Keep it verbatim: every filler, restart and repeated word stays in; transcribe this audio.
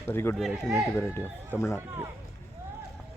Very good variety, native variety of Tamil Nadu grape.